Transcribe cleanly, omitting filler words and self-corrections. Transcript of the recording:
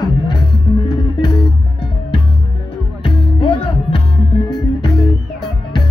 Ona.